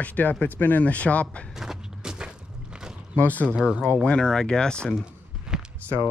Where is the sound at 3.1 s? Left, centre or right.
Left.